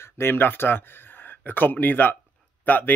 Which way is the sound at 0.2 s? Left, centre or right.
Left.